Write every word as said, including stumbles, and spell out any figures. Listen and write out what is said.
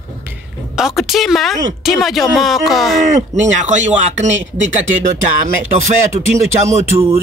Ok tima, timo jomoko. Ni nyako ywak ni dhi ka tedo tame to fe to tindo chamo turi.